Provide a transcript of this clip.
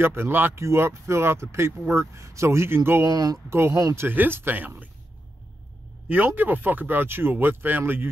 Up and lock you up, fill out the paperwork so he can go home to his family. He don't give a fuck about you or what family you